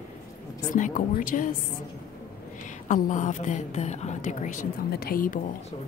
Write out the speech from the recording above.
Isn't that gorgeous? I love the decorations on the table.